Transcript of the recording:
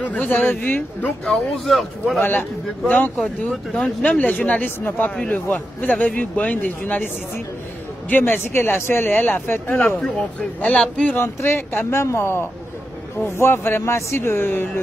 Vous avez vu? Donc à 11h, tu vois voilà. Qui décolle. Donc même les journalistes n'ont pas pu le voir. Vous avez vu Boeing des journalistes ici. Dieu merci que la seule, elle a fait tout. Elle a pu rentrer. Elle a pu rentrer quand même pour voir vraiment si le.